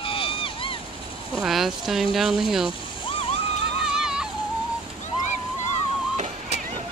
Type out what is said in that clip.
Last time down the hill.